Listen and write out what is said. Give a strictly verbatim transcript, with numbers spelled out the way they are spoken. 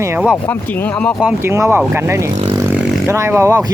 นี่เว้าความจริงเอามาความจริงมาเว้ากันได้นี่ จะน้อยว่าเว้า.